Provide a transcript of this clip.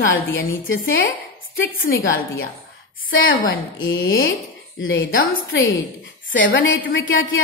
निकाल दिया, नीचे से स्टिक्स निकाल दिया। 7 8 lay them straight. 7 8 में क्या किया?